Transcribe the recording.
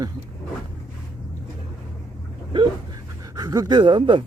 흑흑대 산다.